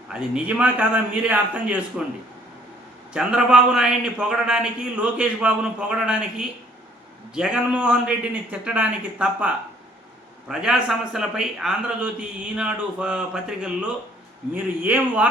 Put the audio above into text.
అది నిజమా కాదా మీరే అర్థం చేసుకోండి. చంద్రబాబు నాయుడిని పొగడడానికి, లోకేష్ బాబును పొగడడానికి, జగన్మోహన్ రెడ్డిని తిట్టడానికి తప్ప ప్రజా సమస్యలపై ఆంధ్రజ్యోతి, ఈనాడు పత్రికల్లో మీరు ఏం